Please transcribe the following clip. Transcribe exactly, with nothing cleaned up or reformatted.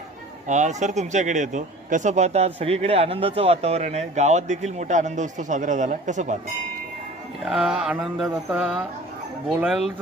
अ, sir, तुमच्याकडे येतो. कसं पाहता, आज सगळीकडे आनंदाचं वातावरण आहे, गावात देखील मोठा आनंदोत्सव साजरा झाला, कसं पाहता? या आनंदात आता बोलायला.